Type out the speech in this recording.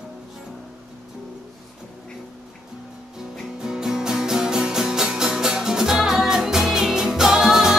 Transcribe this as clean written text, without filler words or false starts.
Money.